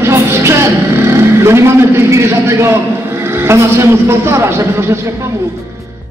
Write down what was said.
Sprzęt, bo nie mamy w tej chwili żadnego po naszemu sponsora, żeby troszeczkę pomógł.